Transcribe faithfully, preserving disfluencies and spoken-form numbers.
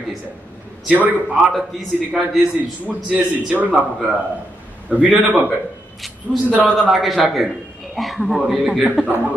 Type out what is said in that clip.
చేశాడు. చివరికి పాట తీసి రికార్డ్ చేసి షూట్ చేసి చివరికి నాకు ఒక వీడియోనే పంపాడు. చూసిన తర్వాత నాకే షాక్ అయింది, రియల్ గ్రేట్ తమ్ముడు.